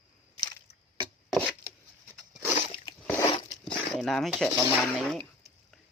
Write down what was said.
ใส่น้ำให้แฉะประมาณนี้